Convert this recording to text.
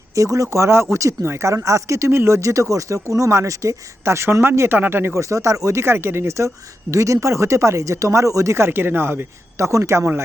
এগুলো করা উচিত নয়, কারণ আজকে তুমি লজ্জিত করছো কোনো মানুষকে, তার সম্মান নিয়ে টানাটানি করছো, তার অধিকার কেড়ে নিছো, 2 দিন পর হতে পারে যে তোমারও অধিকার কেড়ে নেওয়া হবে, তখন কেমন লাগে?